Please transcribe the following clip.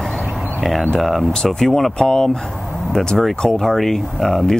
And so if you want a palm that's very cold hardy, these